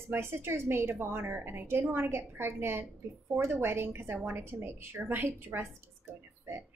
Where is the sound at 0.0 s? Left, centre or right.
Right.